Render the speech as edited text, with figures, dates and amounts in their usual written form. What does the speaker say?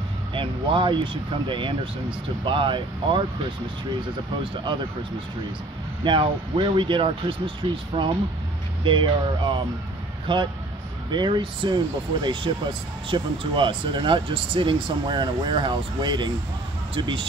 And why you should come to Anderson's to buy our Christmas trees as opposed to other Christmas trees. Now, where we get our Christmas trees from, they are cut very soon before they ship them to us. So they're not just sitting somewhere in a warehouse waiting to be